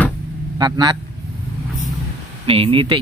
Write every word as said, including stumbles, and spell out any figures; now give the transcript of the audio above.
Nat-nat. Nih, ini itik.